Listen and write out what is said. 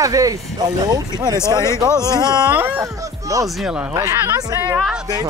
Vez. Falou. Mano, esse carrinho é igualzinho. Igualzinho lá. Rosa.